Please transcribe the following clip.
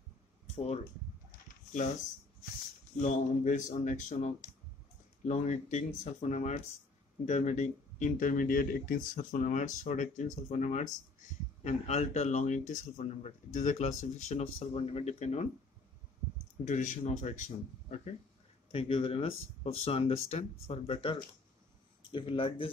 Four class, long based on action of long acting sulfonamides, intermediate acting sulfonamides, short acting sulfonamides, and ultra long acting sulfonamides. It is a classification of sulfonamide depend on duration of action. Okay, thank you very much. Hope so understand for better. If you like this.